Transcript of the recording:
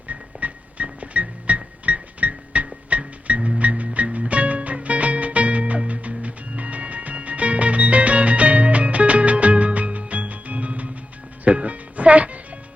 Sir.